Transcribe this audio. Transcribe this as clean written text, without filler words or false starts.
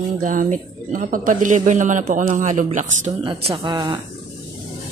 Gamit. Nakapagpa-deliver naman na po ako ng hollow blocks doon at saka.